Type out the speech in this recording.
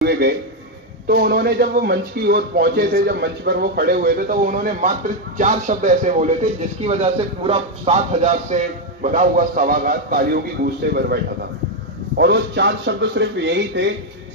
हुए गए। तो उन्होंने जब वो मंच की ओर पहुंचे थे, जब मंच पर वो खड़े हुए थे, तो उन्होंने मात्र 4 शब्द ऐसे बोले थे जिसकी वजह से पूरा 7000 से भरा हुआ सभागार तालियों की गूंज से भर बैठा था। और वो 4 शब्द सिर्फ यही थे।